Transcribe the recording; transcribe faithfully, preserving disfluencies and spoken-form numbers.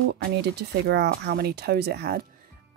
I needed to figure out how many toes it had.